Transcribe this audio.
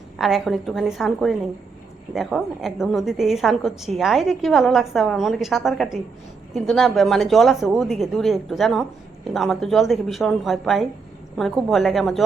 আর এখন একটুখানি স্নান করে নেই। দেখো একদম নদীতে এই স্নান করছি, আয় রে কি ভালো লাগছে আমার, মনে কি সাঁতার কাটি, কিন্তু না মানে জল আছে ওদিকে দূরে একটু জানো, কিন্তু আমার তো জল দেখে ভীষণ ভয় পাই, মানে খুব ভয় লাগে আমার জল।